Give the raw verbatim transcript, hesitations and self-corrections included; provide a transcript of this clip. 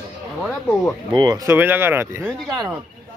Agora é boa. Boa. Seu vende a garante. Vende e garante.